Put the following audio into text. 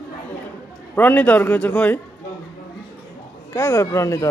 प्रणितहरूको चाहिँ खोइ कहाँ गयो प्रणित?